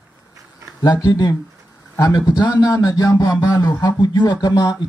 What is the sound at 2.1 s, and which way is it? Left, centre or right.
Speech, left.